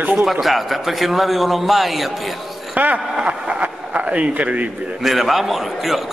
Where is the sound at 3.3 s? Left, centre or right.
Right.